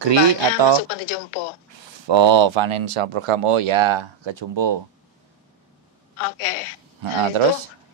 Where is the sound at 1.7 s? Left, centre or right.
Right.